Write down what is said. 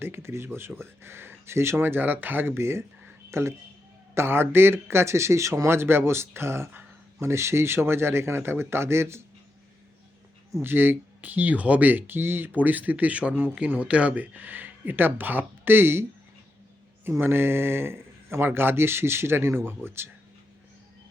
কি 30 বছর বাদে, সেই সময় যারা থাকবে, তাহলে তাদের কাছে সেই সমাজ ব্যবস্থা, মানে সেই সময় যারা এখানে থাকবে তাদের যে কী হবে, কী পরিস্থিতির সম্মুখীন হতে হবে, এটা ভাবতেই মানে আমার গা দিয়ে শিরশিরানি অনুভব হচ্ছে।